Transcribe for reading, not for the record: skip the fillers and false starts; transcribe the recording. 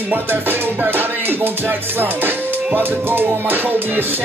Brought that feel back, I ain't gon' jack some. About to go on my Kobe and Shaq.